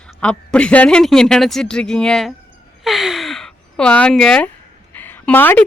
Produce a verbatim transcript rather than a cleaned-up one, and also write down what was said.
அப்படி தானே நீங்கள் நினச்சிட்ருக்கீங்க. வாங்க, மாடி.